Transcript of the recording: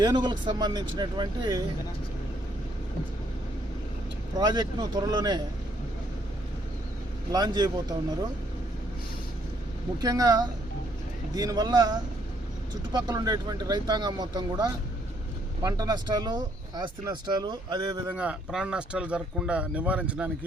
ఏనుగులకు సంబంధించినటువంటి ప్రాజెక్టును త్వరలోనే లాంచ్ చేయబోతూ ఉన్నారు. ముఖ్యంగా దీనివల్ల చుట్టుపక్కల ఉండేటువంటి రైతాంగం మొత్తం కూడా పంట నష్టాలు, ఆస్తి నష్టాలు, అదేవిధంగా ప్రాణ నష్టాలు జరగకుండా నివారించడానికి.